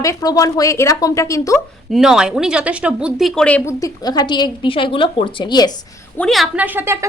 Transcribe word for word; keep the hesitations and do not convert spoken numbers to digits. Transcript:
আবেগপ্রবণ হয়ে এরকমটা কিন্তু নয়। উনি যথেষ্ট বুদ্ধি করে, বুদ্ধি খাটিয়ে বিষয়গুলো করছেন। ইয়েস, উনি আপনার সাথে একটা।